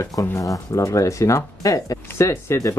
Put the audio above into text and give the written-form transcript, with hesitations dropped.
con la resina. E se siete